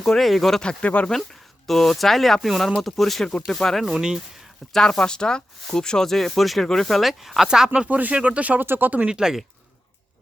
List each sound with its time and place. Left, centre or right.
0.0 s speech: centre
0.6 s speech: centre
1.6 s speech: centre
4.7 s speech: centre
7.9 s speech: right
8.6 s speech: right
9.0 s speech: centre